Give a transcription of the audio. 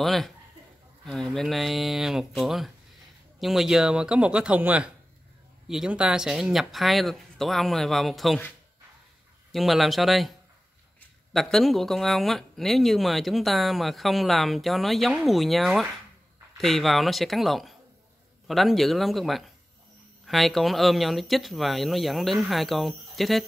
Này. Bên đây một tổ này. Nhưng mà giờ mà có một cái thùng à, giờ chúng ta sẽ nhập hai tổ ong này vào một thùng. Nhưng mà làm sao đây? Đặc tính của con ong á, nếu như mà chúng ta mà không làm cho nó giống mùi nhau á, thì vào nó sẽ cắn lộn, nó đánh dữ lắm các bạn. Hai con nó ôm nhau nó chích và nó dẫn đến hai con chết hết.